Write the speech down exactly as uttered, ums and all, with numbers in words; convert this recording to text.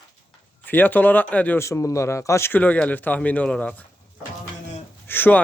Fiyat olarak ne diyorsun bunlara? Kaç kilo gelir tahmini olarak? Tahmini Şu an.